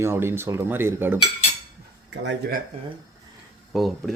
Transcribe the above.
அப்படின்னு சொல்கிற மாதிரி இருக்கு அடுப்பு. கலாய்க்கிறேன். ஓ, அப்படி.